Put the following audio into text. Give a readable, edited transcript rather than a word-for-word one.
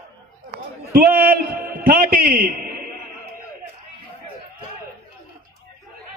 12-30.